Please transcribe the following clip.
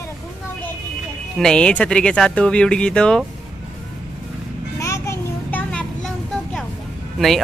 नहीं, छतरी के साथ तू भी उड़ गई तो। मैं कहीं उड़ता, मैं पतला हूँ तो क्या होगा? नहीं।